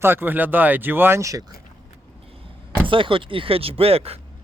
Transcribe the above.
Так виглядає диванчик. Це хоч і хетчбек.